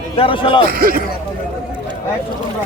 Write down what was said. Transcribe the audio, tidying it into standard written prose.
1300। 100।